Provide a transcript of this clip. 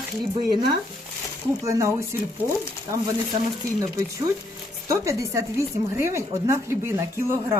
Хлібина, куплена у Сільпо, там вони самостійно печуть, 158 гривень одна хлібина, кілограм.